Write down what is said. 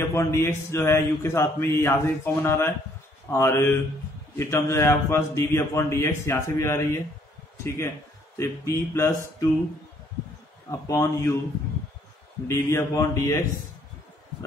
Upon dx जो है u के साथ में ये यहाँ से कॉमन आ रहा है, और ये टर्म जो है आपके पास dv upon dx यहाँ से भी आ रही है, ठीक है। तो ये p plus 2 upon u dv upon dx।